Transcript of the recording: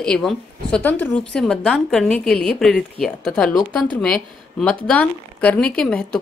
एवं स्वतंत्र रूप से मतदान करने के लिए प्रेरित किया तथा लोकतंत्र में मतदान करने के महत्व।